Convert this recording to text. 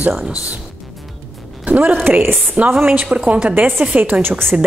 Anos. Número 3. Novamente por conta desse efeito antioxidante,